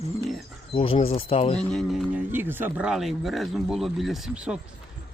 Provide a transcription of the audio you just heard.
Ні. Ви вже не застали? Ні, ні, ні, ні. Їх забрали, їх в Березному було біля 700.